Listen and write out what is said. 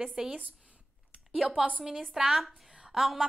Isso e eu posso ministrar a uma